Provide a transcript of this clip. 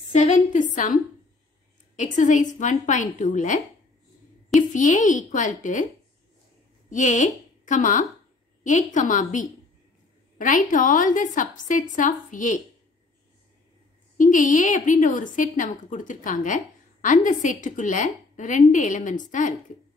Seventh sum, exercise 1.2ல, if A equal to A comma A comma B, write all the subsets of A. இங்க A அப்படின்ற ஒரு set நமக்கு கொடுத்துருக்காங்க. அந்த செட்டுக்குள்ள ரெண்டு எலிமெண்ட்ஸ் தான் இருக்கு.